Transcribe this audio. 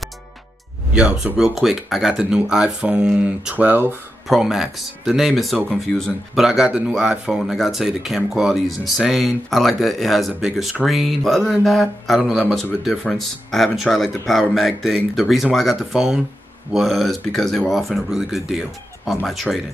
Yo, so real quick, I got the new iPhone 12 Pro Max. The name is so confusing, but I got the new iPhone. I gotta tell you, the camera quality is insane. I like that it has a bigger screen. But other than that, I don't know that much of a difference. I haven't tried like the Power Mag thing. The reason why I got the phone was because they were offering a really good deal on my trade-in.